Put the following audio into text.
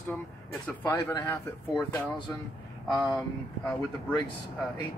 It's a 5.5 at 4,000 with the Briggs 8.